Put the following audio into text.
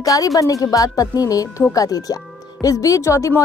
अधिकारी बनने के बाद पत्नी ने धोखा दे दिया। इस बीच ज्योति।